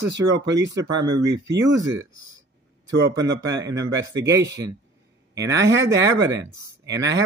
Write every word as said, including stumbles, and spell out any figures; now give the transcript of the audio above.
Cicero Police Department refuses to open up an investigation, and I have the evidence, and I have